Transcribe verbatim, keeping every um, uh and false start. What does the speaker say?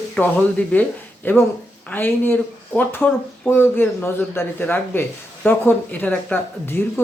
টহল দিবে এবং আইনের কঠোর প্রয়োগের নজরদারিতে রাখবে, তখন এটার একটা দীর্ঘ।